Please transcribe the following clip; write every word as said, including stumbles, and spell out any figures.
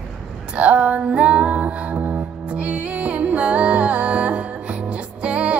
떠나지 마. Just stay.